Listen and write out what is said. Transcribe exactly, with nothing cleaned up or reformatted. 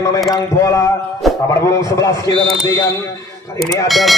Memegang bola nomor punggung sebelas kita nantikan. Kali ini ada.